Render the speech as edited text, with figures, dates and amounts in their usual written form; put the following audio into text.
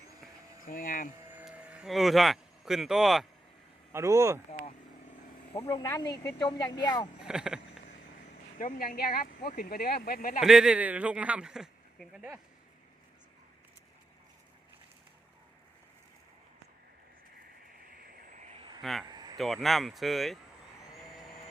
สวยงาม เออใช่ขึ้นต่อ เอาดู ต่อ ผมลงน้ำนี่คือจมอย่างเดียว จมอย่างเดียวครับว่าขึ้นก็เด้อเบิดเบิดแล้ว นี่นี่ลงน้ำ ขึ้นกันเด้อ น่ะจอดน้ำเสย